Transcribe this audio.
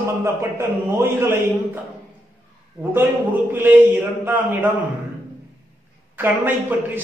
சம்பந்தப்பட்ட நோய்களையும் தரும். உடல் உறுப்பிலே இரண்டாம் இடம் கண்ணை பற்றி.